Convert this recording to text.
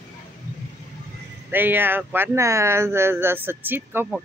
Đây quán The Street có một.